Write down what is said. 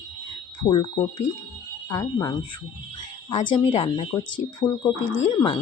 ফুলকপি আর মাংস। আজ আমি রান্না করছি ফুলকপি দিয়ে মাংস।